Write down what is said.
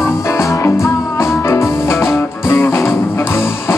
(no speech)